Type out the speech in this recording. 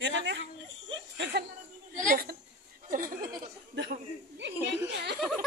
Ya kan ya? Ya kan? Ya kan?